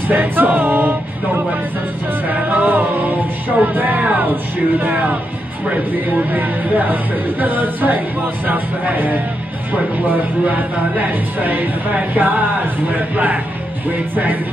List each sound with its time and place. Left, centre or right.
0.1 s music: right
6.1 s speech: right
10.4 s speech: right